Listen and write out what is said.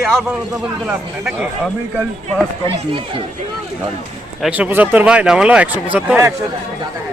আমি কাল 5 কম 200। 175 ভাই, দাম হলো 175।